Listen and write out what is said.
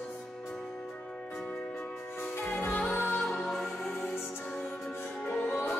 And all this time, oh.